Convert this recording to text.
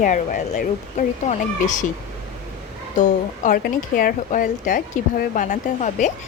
Hair অয়েলের উপকারিতা অনেক বেশি। তো অর্গানিক হেয়ার অয়েলটা কিভাবে বানাতে হবে।